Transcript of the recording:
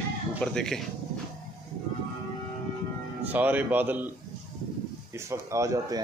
ऊपर देखें, सारे बादल इस वक्त आ जाते हैं।